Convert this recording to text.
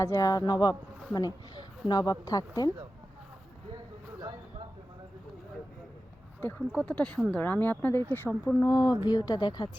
রাজা নবাব মানে নবাব থাকতেন। দেখুন কতটা সুন্দর। আমি আপনাদেরকে সম্পূর্ণ ভিউটা দেখাচ্ছি।